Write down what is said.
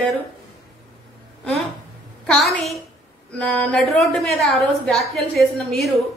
కానీ నడి రోడ్డు మీద ఆ రోజు వ్యాఖ్యలు చేసిన మీరు.